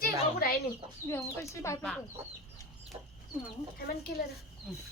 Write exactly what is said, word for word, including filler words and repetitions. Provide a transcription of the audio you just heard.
จี้ของผู้ใดนี่ เดี๋ยวไปซื้อใบปะ ให้มันกินเลยนะ